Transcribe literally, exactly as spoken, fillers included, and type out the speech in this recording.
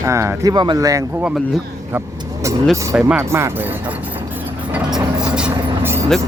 อ่าที่ว่ามันแรงเพราะว่ามันลึกครับ มันลึกไปมากๆเลยนะครับ ลึก